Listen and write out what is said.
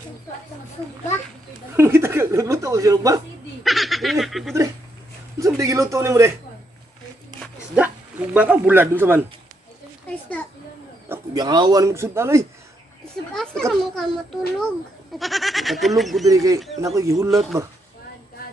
Sugba. Kita ka nagluto ko sinugba. Eh, ko dire. Unsa man giluto nimo de? Isda. Sugba ka bulad unsa man? Isda. Ako biyangawan mo sud ano eh. Isip asa naman ka matulog. Katulog ko diri kay nako gihulat ba.